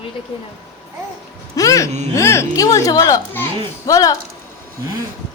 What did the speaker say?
খেয়ে নাও। হুম হুম, কি বলছো বলো বলো।